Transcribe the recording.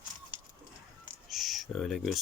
Şöyle göstereyim.